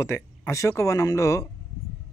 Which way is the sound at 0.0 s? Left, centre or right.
Left.